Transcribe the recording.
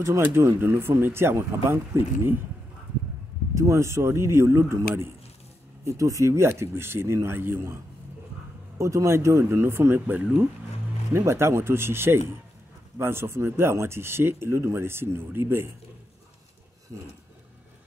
Ó tún máa jẹ́ ohun ìdùnnú fún mi tí àwọn kan bá ń pè mí, tí wọ́n ń sọ rírì Olódùmarè ní tó fi ewé àti egbò ṣe nínú ayé wọn. Ó tún máa jẹ́ ohun ìdùnnú fún mi pẹ̀lú nígbà táwọn tó ṣiṣẹ́ yìí bá ń sọ fún mi pé àwọn ti ṣe, Olódùmarè sì ní ó rí bẹ́ẹ̀.